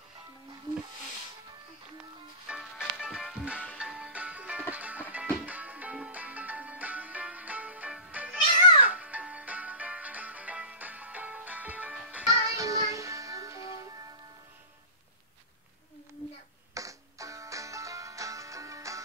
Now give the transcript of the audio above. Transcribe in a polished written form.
No.